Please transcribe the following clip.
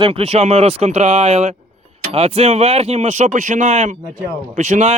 Цим ключом ми розконтраїли. А цим верхнім ми що починаємо? Натягувати. Починаємо.